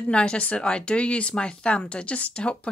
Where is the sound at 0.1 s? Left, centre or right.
Left.